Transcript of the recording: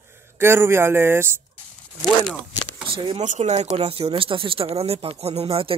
¡Qué rubiales! Bueno, seguimos con la decoración. Esta cesta grande para cuando una tenga.